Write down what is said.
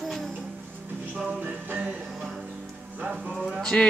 Че.